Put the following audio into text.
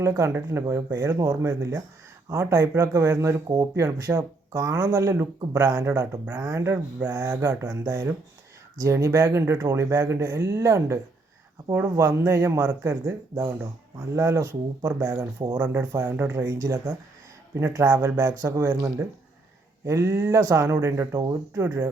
കണ്ടിട്ടുണ്ട്, പേരൊന്നും ഓർമ്മ വരുന്നില്ല. ആ ടൈപ്പിലൊക്കെ വരുന്ന ഒരു കോപ്പിയാണ്. പക്ഷേ കാണാൻ നല്ല ലുക്ക്, ബ്രാൻഡഡ് ആട്ടോ, ബ്രാൻഡഡ് ബാഗാട്ടോ. എന്തായാലും ജേണി ബാഗ് ഉണ്ട്, ട്രോളി ബാഗ് ഉണ്ട്, എല്ലാം ഉണ്ട്. അപ്പോൾ ഇവിടെ വന്നു കഴിഞ്ഞാൽ മറക്കരുത്. ഇതാ കണ്ടോ, നല്ല നല്ല സൂപ്പർ ബാഗാണ്. 400 500 റേഞ്ചിലൊക്കെ. പിന്നെ ട്രാവൽ ബാഗ്സൊക്കെ വരുന്നുണ്ട്. എല്ലാ സാധനവും ഇവിടെ ഉണ്ട് കേട്ടോ. ഒരു